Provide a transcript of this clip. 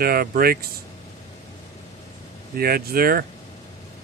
Breaks the edge there.